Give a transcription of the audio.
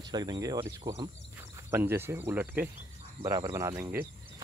छिड़क देंगे और इसको हम पंजे से उलट के बराबर बना देंगे।